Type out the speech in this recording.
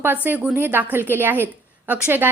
चे गुन्हे दाखल केले आहेत. अक्षय.